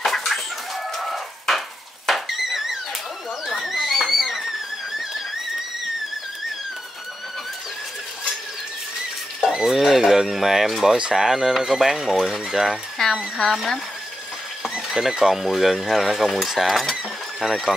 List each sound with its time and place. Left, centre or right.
0.0 s chicken: centre
2.0 s a sound: centre
9.5 s a sound: centre
9.8 s speech: centre
11.0 s speech: right
11.2 s speech: centre
13.0 s speech: centre
15.0 s speech: centre